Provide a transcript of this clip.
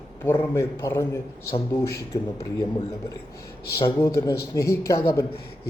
പുറമെ പറഞ്ഞ് സന്തോഷിക്കുന്നു. പ്രിയമുള്ളവരെ, സഹോദരനെ സ്നേഹിക്കാത്തവൻ.